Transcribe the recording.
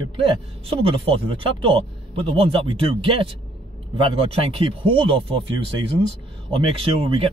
Player. Some are going to fall through the trapdoor, but the ones that we do get, we've either got to try and keep hold of for a few seasons or make sure we get